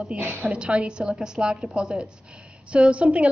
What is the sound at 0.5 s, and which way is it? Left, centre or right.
A woman's voice, right.